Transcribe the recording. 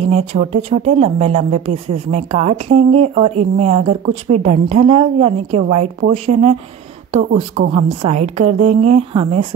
इन्हें छोटे छोटे लंबे लंबे पीसेस में काट लेंगे और इनमें अगर कुछ भी डंठल है यानी कि वाइट पोर्शन है तो उसको हम साइड कर देंगे। हमें।